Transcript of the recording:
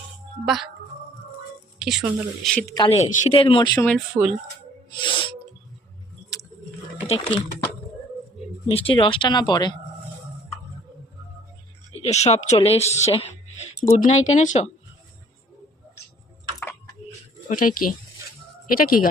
বাহ, কি সুন্দর শীতকালে শীতের মরশুমের ফুল। এটা কি মিষ্টির রসটা না পড়ে? সব চলে এসছে। গুড নাইট এনেছো? ওটাই কি? এটা কি গাছ?